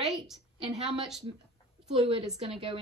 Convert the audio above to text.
Rate and how much fluid is going to go